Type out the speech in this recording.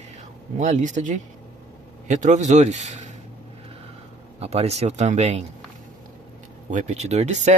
Uma lista de retrovisores. Apareceu também o repetidor de